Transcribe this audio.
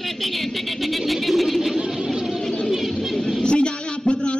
Sinyale abot.